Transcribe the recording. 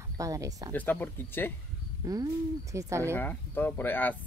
Padre Santo. Está por Quiché. Sí, está lejos. Todo por ahí.